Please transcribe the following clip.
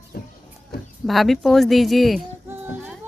भाभी पोज दीजिए।